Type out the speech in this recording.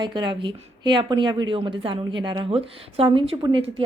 करावी हे आपण या व्हिडिओमध्ये जाणून घेणार आहोत. स्वामींची पुण्यतिथी.